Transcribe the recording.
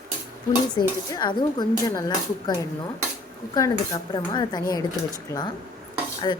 புளி சேர்த்துட்டு அதுவும் கொஞ்சம் நல்லா குக் ஆகிடணும். குக் ஆனதுக்கு அப்புறமா அதை தனியாக எடுத்து வச்சுக்கலாம். அதை.